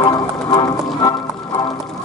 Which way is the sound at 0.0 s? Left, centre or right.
Centre.